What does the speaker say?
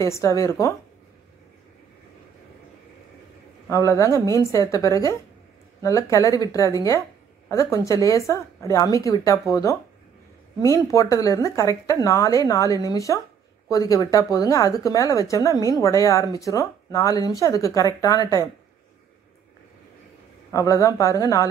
டேஸ்ட்டாகவே இருக்கும். அவ்வளோதாங்க. மீன் சேர்த்த பிறகு நல்லா கிளறி விட்டுறாதீங்க. அதை கொஞ்சம் லேசாக அப்படி அமுக்கி விட்டால் போதும். மீன் போட்டதுலேருந்து கரெக்டாக 4 நிமிஷம் கொதிக்க விட்டால் போதுங்க. அதுக்கு மேலே வச்சோம்னா மீன் உடைய ஆரம்பிச்சிரும். 4 நிமிஷம் அதுக்கு கரெக்டான டைம். அவ்வளோதான் பாருங்கள். 4